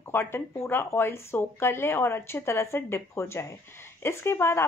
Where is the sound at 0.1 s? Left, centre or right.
Left.